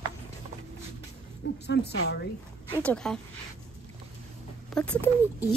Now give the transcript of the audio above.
Oops, I'm sorry. It's okay. Let's look in the